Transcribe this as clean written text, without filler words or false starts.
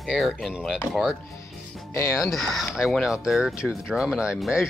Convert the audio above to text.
air inlet part. And I went out there to the drum and I measured.